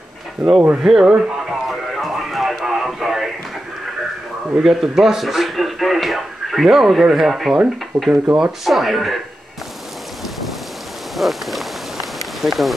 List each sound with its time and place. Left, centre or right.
0.4 s speech: centre
1.7 s music: centre
4.6 s speech: centre
7.9 s speech: right
8.4 s speech: centre
11.1 s a sound: centre